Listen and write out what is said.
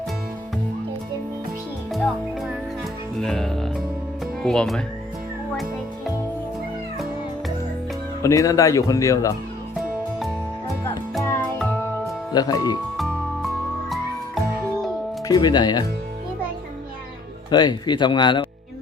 เดี๋ยวจะมีผีออกมาค่ะ เหรอ กลัวไหม กลัวจะกิน วันนี้นั่นได้อยู่คนเดียวเหรอ แล้วกับได้ แล้วใครอีก พี่ พี่ไปไหนอะ พี่ไปทำงาน เฮ้ย พี่ทำงานแล้ว